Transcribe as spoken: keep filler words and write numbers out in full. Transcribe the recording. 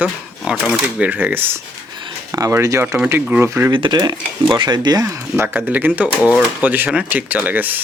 Automatic বের হয়ে গেছে। আবার এই যে অটোমেটিক গ্রুপের ভিতরে বসাই দিয়ে ধাক্কা দিলে কিন্তু ওর পজিশনে ঠিক চলে গেছে।